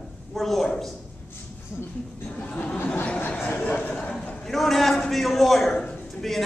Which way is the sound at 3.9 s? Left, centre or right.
Left.